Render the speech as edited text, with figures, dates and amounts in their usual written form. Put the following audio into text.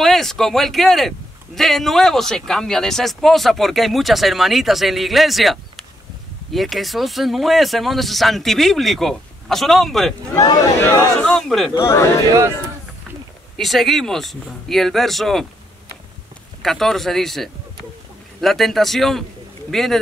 Es como él quiere. De nuevo se cambia de esa esposa porque hay muchas hermanitas en la iglesia. Y es que eso no es, hermano, eso es antibíblico. A su nombre. A su nombre. Y seguimos. Y el verso 14 dice: la tentación viene.